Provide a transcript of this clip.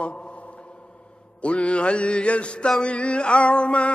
قل هل يستوي الأعمى.